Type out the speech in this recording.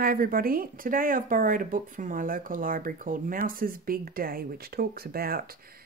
Hi everybody, today I've borrowed a book from my local library called Mouse's Big Day, which talks about